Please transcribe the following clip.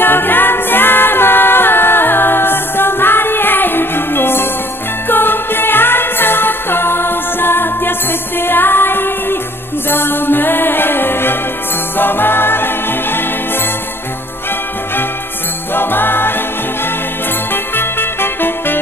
Grande amor, domani è il tuo compleanno, cosa ti aspetterai da me? Domani, domani.